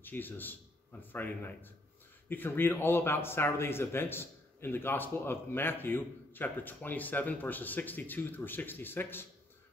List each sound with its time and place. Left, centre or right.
0.0 s a man's voice: left